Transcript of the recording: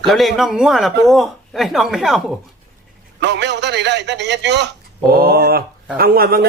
แล้วเลขน้องงัวล่ะปูเอ้ยน้องแมว น้องแมวท่านได้ท่านได้เฮ็ดอยู่ โอ้ เอางวดบาง